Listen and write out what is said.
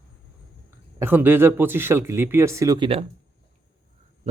এখন 2025 সাল কি লিপ ইয়ার ছিল কি না?